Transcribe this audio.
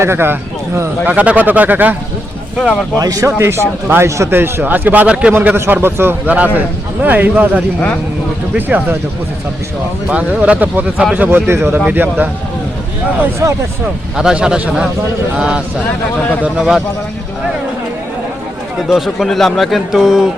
কাকা, কাকাটা কত কাকা? 2200 2300। 2200 2300। আজকে বাজার কেমন গেছে সর্বোচ্চ জানা আছে? না, এই বাজারই একটু বেশি আছে, হয়তো 25-2600। ওরা তো 25-2600 বলতেছে, ওরা মিডিয়ামটা 2800 2800 না? আচ্ছা, অসংখ্য ধন্যবাদ। তো দর্শক মন্ডলী, আমরা কিন্তু